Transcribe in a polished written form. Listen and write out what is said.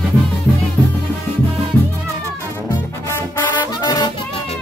(no speech)